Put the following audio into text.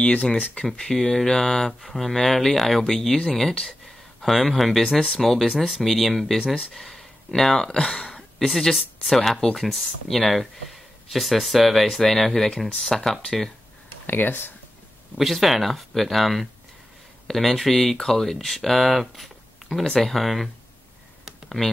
Using this computer primarily, I will be using it home, home business, small business, medium business. Now, this is just so Apple can, you know, just a survey so they know who they can suck up to, I guess. Which is fair enough, but elementary, college. I'm going to say home.